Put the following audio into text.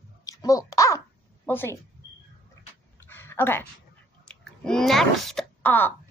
Well, we'll see. Okay. Next up.